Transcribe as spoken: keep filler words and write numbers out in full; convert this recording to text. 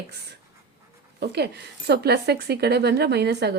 X. Okay, so plus x ಈ ಕಡೆ ಬಂದರೆ ಮೈನಸ್ ಆಗುತ್ತೆ.